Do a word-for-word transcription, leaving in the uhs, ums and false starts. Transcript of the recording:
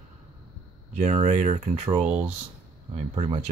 Generator controls. I mean, pretty much.